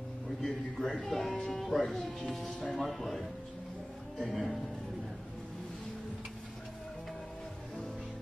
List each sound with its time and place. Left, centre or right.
0.4 s speech: centre
1.9 s speech: centre
2.7 s speech: centre